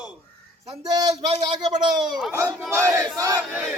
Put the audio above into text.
संदेश भाई आगे बढ़ो, हम तुम्हारे साथ हैं।